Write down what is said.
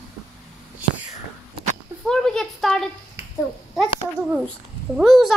Before we get started, let's tell the rules. The rules